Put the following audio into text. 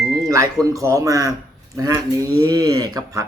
หลายคนขอมานะฮะนี่ครับผัก